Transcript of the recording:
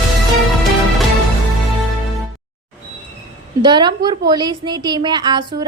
ધરમપુર પોલીસની ટીમે આસુરા.